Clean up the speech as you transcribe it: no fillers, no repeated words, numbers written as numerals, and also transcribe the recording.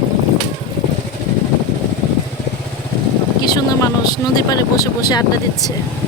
কি সুন্দর মানুষ নদীর পাড়ে বসে বসে আড্ডা দিচ্ছে।